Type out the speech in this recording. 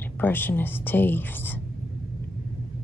Brushing his teeth.